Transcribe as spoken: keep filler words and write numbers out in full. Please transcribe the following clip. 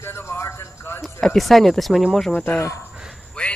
описанию, то есть мы не можем это.